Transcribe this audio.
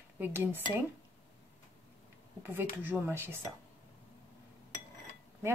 Le ginseng, vous pouvez toujours mâcher ça.